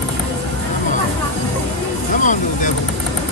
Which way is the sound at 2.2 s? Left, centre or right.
Centre.